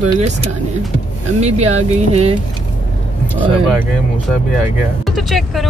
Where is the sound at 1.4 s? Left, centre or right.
Right.